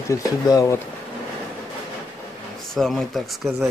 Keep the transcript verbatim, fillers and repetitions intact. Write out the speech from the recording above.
Вот сюда вот, в самый, так сказать.